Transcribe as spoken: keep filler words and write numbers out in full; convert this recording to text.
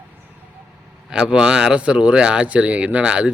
அப்போ அரசர் ஒரே ஆச்சரியம், என்னடா அது.